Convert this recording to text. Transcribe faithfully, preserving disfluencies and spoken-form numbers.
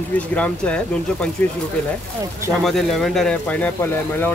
पंचवीस ग्रामचं आहे, दोनशे पंचवीस रुपयाला आहे. त्यामध्ये लेव्हेंडर आहे, पायनॅपल आहे, मेलॉन.